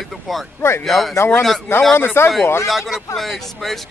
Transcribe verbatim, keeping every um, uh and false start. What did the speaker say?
The park. Guys, Right, now- now we're on the- now we're on the not gonna play- sidewalk. We're not going to play space.